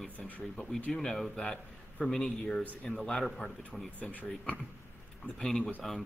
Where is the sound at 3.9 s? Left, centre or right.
Left.